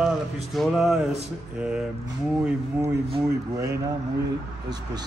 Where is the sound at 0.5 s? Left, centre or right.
Centre.